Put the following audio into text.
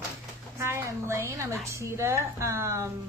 Hi, I'm Lane. I'm a cheetah.